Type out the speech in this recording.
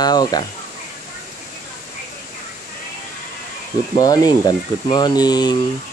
ากะ Good morning ก่อน Good morning.